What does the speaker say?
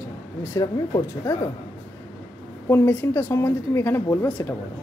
তুমি সেরকমই করছো, তাই তো? কোন মেশিনটা সম্বন্ধে তুমি এখানে বলবে সেটা বলো।